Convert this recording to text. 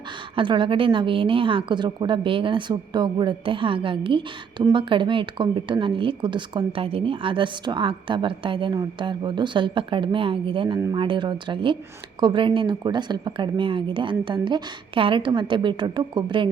ಅದರೊಳಗಡೆ ನಾವೇನೇ ಹಾಕಿದ್ರೂ ಕೂಡ ಬೇಗನೆ ಸುಟ್ಟೋಗ್ಬಿಡುತ್ತೆ. ಹಾಗಾಗಿ ತುಂಬ ಕಡಿಮೆ ಇಟ್ಕೊಂಡ್ಬಿಟ್ಟು ನಾನಿಲ್ಲಿ ಕುದಿಸ್ಕೊತಾ ಇದ್ದೀನಿ. ಆದಷ್ಟು ಆಗ್ತಾ ಬರ್ತಾಯಿದೆ, ನೋಡ್ತಾ ಇರ್ಬೋದು. ಸ್ವಲ್ಪ ಕಡಿಮೆ ಆಗಿದೆ ನಾನು ಮಾಡಿರೋದ್ರಲ್ಲಿ. ಕೊಬ್ಬರಿ ಎಣ್ಣೆನೂ ಕೂಡ ಸ್ವಲ್ಪ ಕಡಿಮೆ ಆಗಿದೆ. ಅಂತಂದರೆ ಕ್ಯಾರೆಟು ಮತ್ತು ಬೀಟ್ರೂಟು ಕೊಬ್ಬರಿ ಎಣ್ಣೆ.